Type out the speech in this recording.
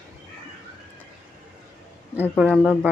এরপরে আমরা।